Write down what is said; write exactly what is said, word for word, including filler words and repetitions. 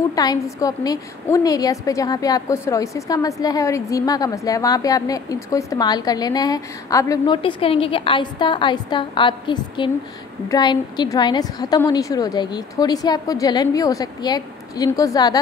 Times इसको अपने उन एरियाज़ पे जहाँ पे आपको सोरायसिस का मसला है और एक्जिमा का मसला है, वहाँ पे आपने इसको इस्तेमाल कर लेना है। आप लोग नोटिस करेंगे कि आहिस्ता आहिस्ता आपकी स्किन ड्राई की ड्राइनेस ख़त्म होनी शुरू हो जाएगी। थोड़ी सी आपको जलन भी हो सकती है जिनको ज़्यादा।